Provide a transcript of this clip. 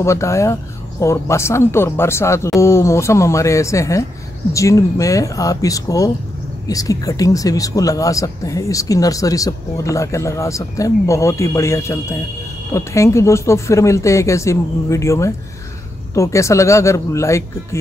बताया। और बसंत और बरसात तो मौसम हमारे ऐसे हैं जिनमें आप इसको इसकी कटिंग से भी इसको लगा सकते हैं, इसकी नर्सरी से पौध ला के लगा सकते हैं, बहुत ही बढ़िया चलते हैं। तो thank you दोस्तों, फिर मिलते हैं एक ऐसी वीडियो में। तो कैसा लगा, अगर लाइक किया।